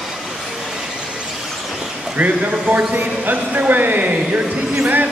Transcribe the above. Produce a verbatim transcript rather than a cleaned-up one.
Group number fourteen underway. Your Tiki Man.